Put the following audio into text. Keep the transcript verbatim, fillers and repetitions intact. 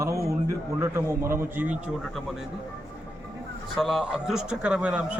మనము ఉండి ఉండటము, మనము జీవించి ఉండటం అనేది చాలా అదృష్టకరమైన అంశం.